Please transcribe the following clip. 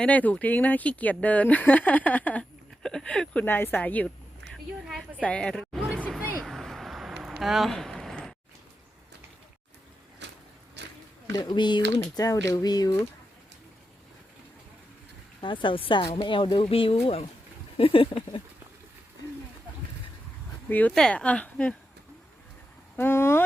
ไม่ได้ถูกทิ้งนะขี้เกียจเดิน คุณนายสายหยุด สายอรุณ เอาเดอะวิวนะเจ้าเดอะวิว พาสาวๆมาแอลเดอะวิวอ่ะ วิวแต่อ่ะ อ๋อ